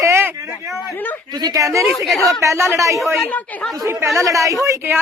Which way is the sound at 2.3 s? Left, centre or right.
Right.